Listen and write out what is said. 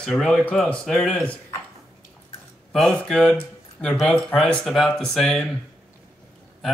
So really close. There it is. Both good. They're both priced about the same.